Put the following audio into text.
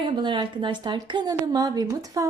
Merhabalar arkadaşlar, kanalıma ve mutfağıma.